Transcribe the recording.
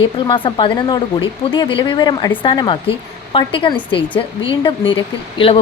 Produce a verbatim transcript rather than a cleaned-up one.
April മാസം പതിനൊന്നോടുകൂടി പുതിയ വിലവിവരം അടിസ്ഥാനമാക്കി പട്ടിക നിശ്ചയിച്ച് വീണ്ടും നിരക്കിൽ ഇളവ്.